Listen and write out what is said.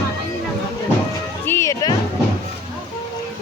কি এটা?